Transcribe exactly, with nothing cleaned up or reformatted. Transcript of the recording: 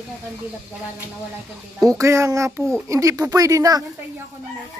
Yung kandila, gawa nang nawala yung kandila. O kaya nga po, hindi po pwede na. Hinantay niya ako ng.